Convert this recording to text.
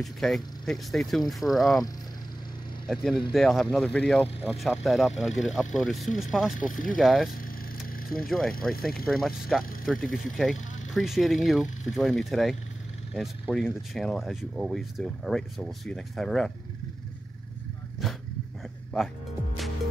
UK. Stay tuned for at the end of the day, I'll have another video and I'll chop that up and I'll get it uploaded as soon as possible for you guys to enjoy. All right, thank you very much, Scott, Dirt Diggers UK. Appreciating you for joining me today and supporting the channel as you always do. All right, so we'll see you next time around. All right, bye.